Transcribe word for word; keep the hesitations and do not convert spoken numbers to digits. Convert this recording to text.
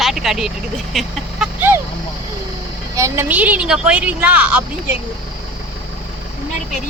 விளையாட்டு காட்டிட்டு இருக்குது. என்ன மீறி நீங்க போயிருவீங்களா அப்படின்னு கேக்குது. முன்னாடி பெரிய.